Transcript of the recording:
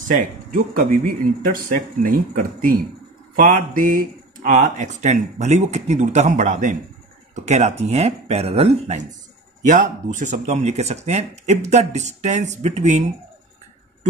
जो कभी भी इंटरसेक्ट नहीं करती, far they are extend, भले वो कितनी दूर तक हम बढ़ा दें, तो कहलाती हैं पैरेलल लाइंस। या दूसरे शब्दों हम ये कह सकते हैं, if the distance between